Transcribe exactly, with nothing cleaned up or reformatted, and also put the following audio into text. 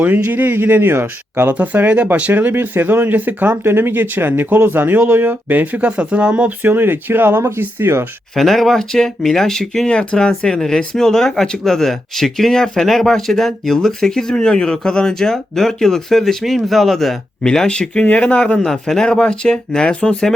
Oyuncu ile ilgileniyor. Galatasaray'da başarılı bir sezon öncesi kamp dönemi geçiren Nicolo Zaniolo'yu Benfica satın alma opsiyonu ile kiralamak istiyor. Fenerbahçe, Milan Skriniar transferini resmi olarak açıkladı. Skriniar Fenerbahçe'den yıllık sekiz milyon euro kazanacağı dört yıllık sözleşmeyi imzaladı. Milan Skriniar'ın ardından Fenerbahçe, Nelson Semedo